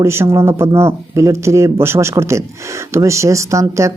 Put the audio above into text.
সংলগ্ন পদ্ম বিলের তীরে বসবাস করতেন। তবে সে স্থান ত্যাগ।